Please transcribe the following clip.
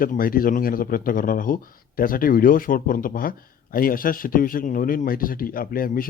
माहिती जाणून घेण्याचा प्रयत्न करणार आहोत. त्यासाठी व्हिडिओ शेवटपर्यंत पहा आणि अशाच शेतीविषयक नवनवीन माहितीसाठी आपल्या मी.